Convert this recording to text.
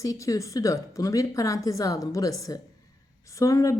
2 üssü 4. Bunu bir paranteze aldım burası. Sonra.